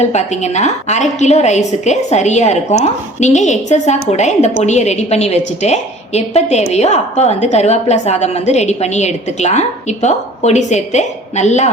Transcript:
பார்த்தீங்கன்னா 1/2 கிலோ ரைஸுக்கு சரியா இருக்கும். நீங்க எக்ஸஸா கூட இந்த பொடியை ரெடி பண்ணி வச்சுட்டு எப்ப தேவையோ அப்ப வந்து கருவேப்பிலை சாதம் வந்து ரெடி பண்ணி எடுத்துக்கலாம். இப்போ பொடி சேர்த்து நல்லா